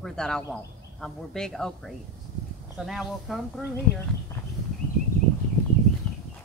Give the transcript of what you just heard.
That I want. We're big okra eaters. So now we'll come through here.